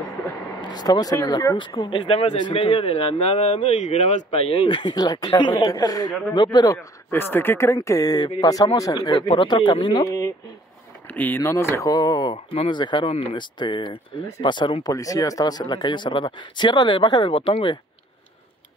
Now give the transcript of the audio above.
Estamos en el Ajusco. Estamos en medio de la nada, ¿no? Y grabas para allá. Y la carretera. No, pero, ¿qué creen que pasamos por otro camino? Y no nos dejaron, pasar un policía, estaba la calle cerrada. Ciérrale, baja del botón, güey.